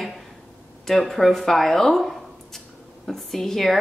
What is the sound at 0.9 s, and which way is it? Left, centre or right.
Speech, centre.